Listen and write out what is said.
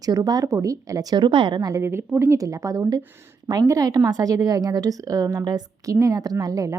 ചെറുപയർ നല്ല രീതിയിൽ പൊടിഞ്ഞിട്ടില്ല. അപ്പോൾ അതുകൊണ്ട് ഭയങ്കരമായിട്ട് മസാജ് ചെയ്ത് കഴിഞ്ഞാൽ അതൊരു നമ്മുടെ സ്കിന്നിന് അത്ര നല്ലതല്ല.